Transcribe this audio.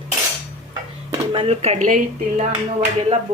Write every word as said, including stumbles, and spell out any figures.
ನಿಮ್ಮನೇಲಿ ಕಡಲೆ ಹಿಟ್ಟಿಲ್ಲ ಅನ್ನೋವಾಗೆಲ್ಲ.